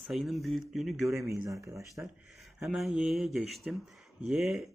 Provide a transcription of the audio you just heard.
Sayının büyüklüğünü göremeyiz arkadaşlar. Hemen y'ye geçtim. Y.